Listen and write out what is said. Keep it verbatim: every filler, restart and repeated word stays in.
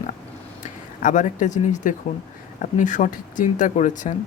না। আবার একটা জিনিস দেখুন, আপনি সঠিক চিন্তা করেছেন।